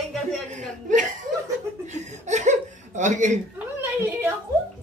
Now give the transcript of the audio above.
Kasi ang ganda. Okay. Nahihiya ako.